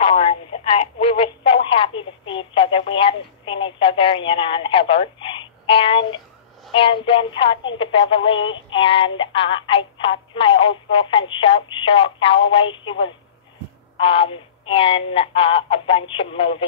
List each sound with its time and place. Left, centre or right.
0.0 s speech: left